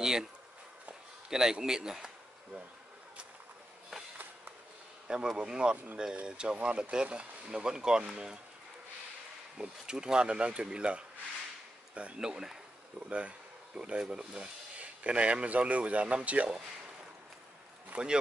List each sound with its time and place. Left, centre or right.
0.0 s speech: centre
1.3 s speech: centre
5.0 s speech: centre
9.6 s speech: centre
12.2 s speech: centre
13.7 s speech: centre
17.9 s speech: right